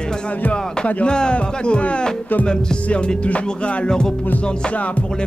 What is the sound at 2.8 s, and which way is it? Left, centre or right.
Music, left.